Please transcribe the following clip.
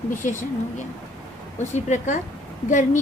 विशेषण हो गया। उसी प्रकार गर्मी।